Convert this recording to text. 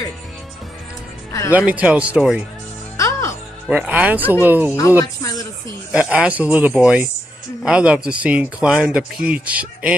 Let me tell a story. Oh. Where I was a little boy, I loved to see climb the peach.